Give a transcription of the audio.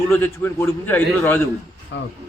3లో చచ్చిపోయిన కోడి పుంజు 5లో రాజు అవుద్ది.